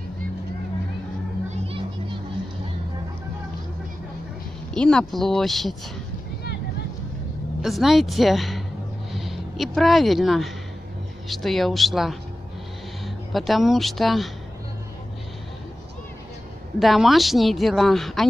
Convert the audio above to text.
И на площадь. Знаете, и правильно, что я ушла, потому что домашние дела, они